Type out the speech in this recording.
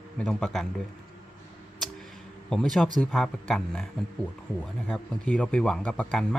ไม่ต้องประกันด้วย ผมไม่ชอบซื้อพระประกันนะ มันปวดหัวนะครับ บางทีเราไปหวังกับประกัน